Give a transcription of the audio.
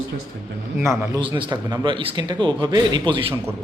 থাকবে না? না না, লুজনেস থাকবে না, আমরা স্কিনটাকে ওভাবে রিপোজিশন করবো।